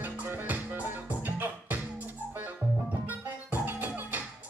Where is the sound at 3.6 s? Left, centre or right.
Right.